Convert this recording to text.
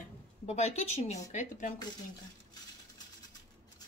Бывает очень мелко, это прям крупненько.